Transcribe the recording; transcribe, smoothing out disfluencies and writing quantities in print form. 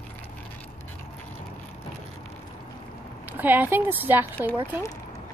Okay, I think this is actually working.